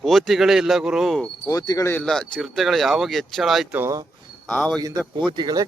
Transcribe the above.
ಕೋತಿಗಳೇ ಇಲ್ಲ ಗುರು, ಕೋತಿಗಳೇ ಇಲ್ಲ. ಚಿರತೆಗಳು ಯಾವಾಗ ಹೆಚ್ಚಳ ಆಯ್ತೋ ಆವಾಗಿಂದ ಕೋತಿಗಳೇ.